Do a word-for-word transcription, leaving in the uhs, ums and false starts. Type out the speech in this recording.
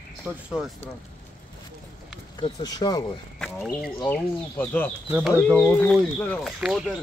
Što ću s ove strane? Kad se šaluje. Au, au, pa da. Treba je da odvoji šoder.